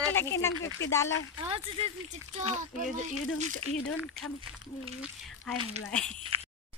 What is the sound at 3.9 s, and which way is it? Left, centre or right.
Speech, centre.